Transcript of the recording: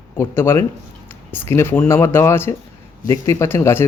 করতে পারেন। স্ক্রিনে ফোন নাম্বার দেওয়া আছে, দেখতেই পাচ্ছেন গাছের।